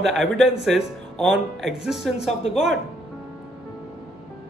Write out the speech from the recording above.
The evidences on existence of the God.